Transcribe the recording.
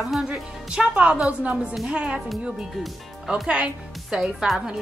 Chop all those numbers in half and you'll be good, okay? Save $500.